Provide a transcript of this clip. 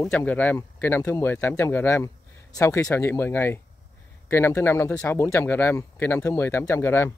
400 g, cây năm thứ 10 800 g. Sau khi xào nhị 10 ngày. Cây năm thứ 5, năm thứ 6 400 g, cây năm thứ 10 800 g.